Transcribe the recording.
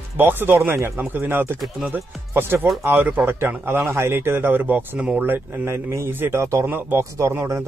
Box തുറന്നു കഴിഞ്ഞാൽ നമുക്ക് ഇതിനകത്ത് കിട്ടുന്നത് first of all ആ ഒരു പ്രൊഡക്റ്റ് ആണ്. അതാണ് ഹൈലൈറ്റ് ചെയ്തിട്ട് ആ ഒരു ബോക്സിന്റെ മുകളിൽ ഈസി ആയിട്ട് ആ ബോക്സ് തുറന്ന ഉടനെ.